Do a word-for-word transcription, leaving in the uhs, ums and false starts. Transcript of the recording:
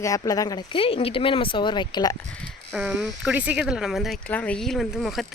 கேப்பில் தான் கிடக்கு. இங்கிட்டுமே நம்ம சுவர் வைக்கல. கூடிய சீக்கிரத்தில் நம்ம வந்து வைக்கலாம். வெயில் வந்து முகத்தை.